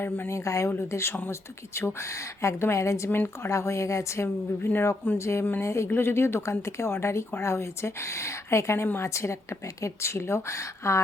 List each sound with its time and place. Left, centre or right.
0.3 s speech: left
5.9 s speech: left